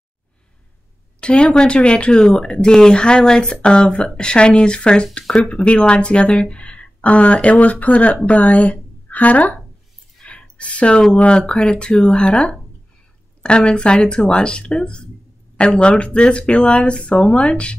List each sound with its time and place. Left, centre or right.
1.2 s speech: left
10.2 s a sound: left
11.1 s speech: left